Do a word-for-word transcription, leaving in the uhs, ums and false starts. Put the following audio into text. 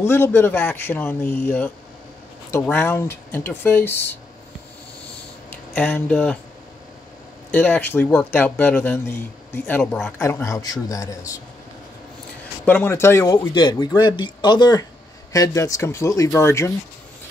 A little bit of action on the, uh, the round interface, and uh, it actually worked out better than the, the Edelbrock. I don't know how true that is. But I'm gonna tell you what we did. We grabbed the other head that's completely virgin.